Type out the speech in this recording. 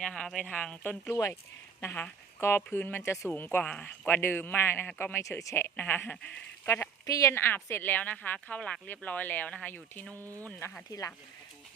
นะคะ ไปทางต้นกล้วยนะคะ ก็พื้นมันจะสูงกว่าเดิมมากนะคะ ก็ไม่เฉอะแฉะนะคะ ก็พี่เย็นอาบเสร็จแล้วนะคะ เข้าหลักเรียบร้อยแล้วนะคะ อยู่ที่นู่นนะคะ ที่หลัก